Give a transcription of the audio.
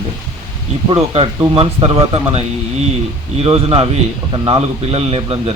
ఇప్పుడు ఒక 2 మంత్స్ తర్వాత మన ఈ రోజున అవి ఒక 4 పిల్లలు లేపడం జరిగింది.